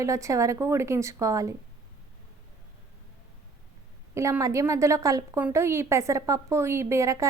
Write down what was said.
వచ్చే వరకు ఉడికించుకోవాలి. ఇలా మధ్య మధ్యలో కలుపుకుంటూ ఈ పెసరపప్పు, ఈ బీరకాయ.